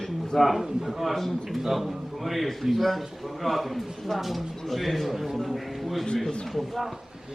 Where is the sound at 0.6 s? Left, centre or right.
Centre.